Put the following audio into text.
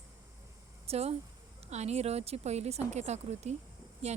च आणि र ची पहिली संकेताकृती.